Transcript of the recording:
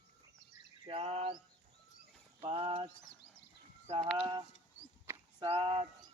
4, 5, 6, 7.